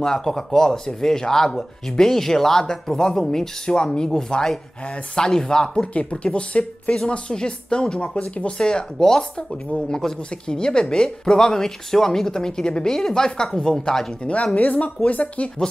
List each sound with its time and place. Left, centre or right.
0.0 s speech: centre
5.9 s speech: left
14.3 s speech: left